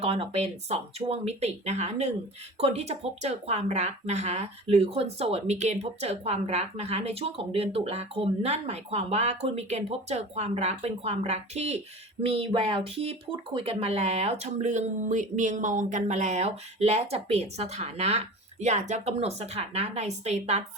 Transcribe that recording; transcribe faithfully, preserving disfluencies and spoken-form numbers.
กรออกเป็น สอง ช่วงมิตินะคะ หนึ่ง คนที่จะพบเจอความรักนะคะ หรือคนโสดมีเกณฑ์พบเจอความรักนะคะ ในช่วงของเดือนตุลาคม นั่นหมายความว่าคุณมีเกณฑ์พบเจอความรักเป็นความรักที่มีแววที่พูดคุยกันมาแล้วชำเลืองเมียงมองกันมาแล้ว และจะเปลี่ยนสถานะ อยากจะกำหนดสถานะใน status.